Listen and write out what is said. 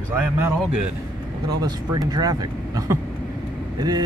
Because I am at Allgood. Look at all this friggin' traffic. It